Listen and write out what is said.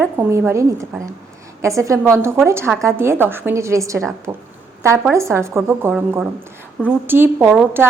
কমিয়ে বাড়িয়ে নিতে পারেন। গ্যাসের ফ্লেম বন্ধ করে ঢাকা দিয়ে 10 মিনিট রেস্টে রাখবো। তারপরে সার্ভ করব গরম গরম রুটি, পরোটা।